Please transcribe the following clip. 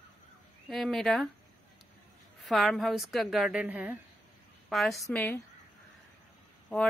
ये मेरा farm house का गार्डन है, पास में और।